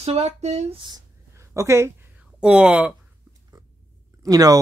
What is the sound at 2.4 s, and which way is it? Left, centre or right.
Speech, centre.